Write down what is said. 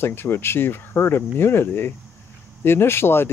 To achieve herd immunity, the initial idea.